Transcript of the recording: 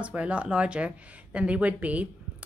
Were a lot larger than they would be.